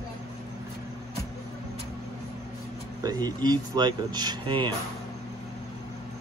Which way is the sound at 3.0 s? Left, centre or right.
Centre.